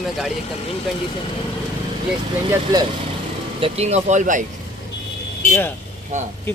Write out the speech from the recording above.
में गाड़ी एकदम मिंट कंडीशन है। ये Splendor plus, the king of all bike. हाँ।